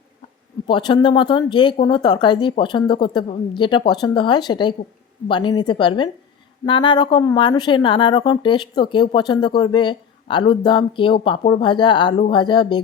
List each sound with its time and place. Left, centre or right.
0.7 s speech: centre